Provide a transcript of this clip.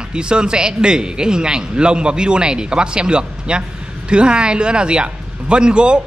Thì Sơn sẽ để cái hình ảnh lồng vào video này để các bác xem được nhá. Thứ hai nữa là gì ạ? Vân gỗ.